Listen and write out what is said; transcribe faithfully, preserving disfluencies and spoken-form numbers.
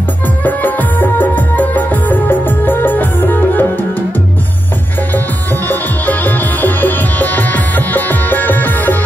(no speech)